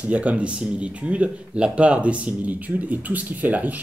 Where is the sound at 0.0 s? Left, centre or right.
Right.